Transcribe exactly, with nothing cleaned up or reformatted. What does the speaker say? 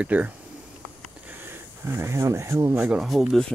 Right there. All right, how in the hell am I gonna hold this?